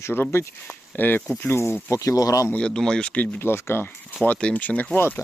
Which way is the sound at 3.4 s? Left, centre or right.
Left.